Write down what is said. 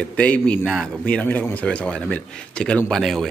Terminado. Mira, mira cómo se ve esa vaina. Mira, chécale un paneo, ve.